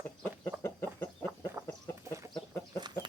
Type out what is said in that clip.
(no speech)